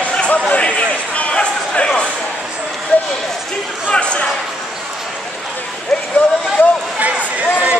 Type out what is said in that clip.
Come on. Keep the pressure. There you go, there you go.